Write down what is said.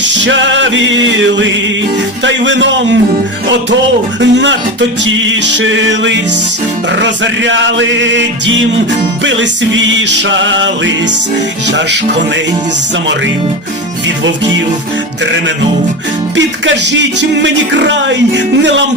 Щавіли, та й вином ото надто тішились, розоряли дім, бились, вішались. Я ж коней заморив, від вовків дременув. Підкажіть мені край, не.